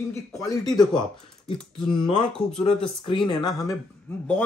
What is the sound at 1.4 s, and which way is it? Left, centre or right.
Speech, centre.